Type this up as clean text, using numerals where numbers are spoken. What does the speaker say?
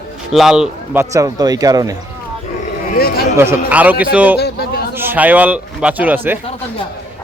লাল বাচ্চা তো এই কারণে। দর্শক, আরো কিছু সাইওয়াল বাছুর আছে।